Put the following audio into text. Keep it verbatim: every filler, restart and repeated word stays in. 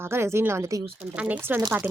ரெசினில் வந்துட்டு யூஸ் பண்ணுறேன். நெக்ஸ்ட் வந்து பார்த்தீங்கன்னா.